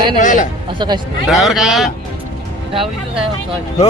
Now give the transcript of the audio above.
असं काहीच नाही. ड्रायव्हर काय? ड्रायव्हर इथंच आहे. हो.